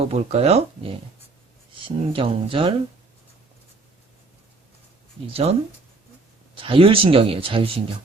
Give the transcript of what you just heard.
볼까요? 예. 신경절 이전 자율신경이에요. 자율신경.